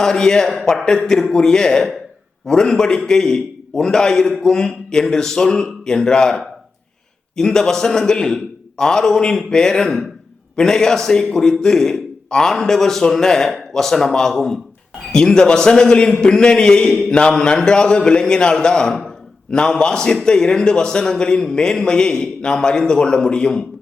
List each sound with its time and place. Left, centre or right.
0.0 s a man's voice: centre
17.1 s mantra: centre
17.3 s a man's voice: centre
19.0 s a sound: centre
19.8 s a man's voice: centre